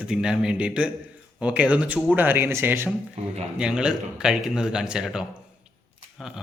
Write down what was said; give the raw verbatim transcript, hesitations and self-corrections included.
തിന്നാൻ വേണ്ടിയിട്ട്. ഓക്കെ, അതൊന്ന് ചൂടാറിയതിന് ശേഷം ഞങ്ങൾ കഴിക്കുന്നത് കാണിച്ചു തരാം കേട്ടോ. ആ.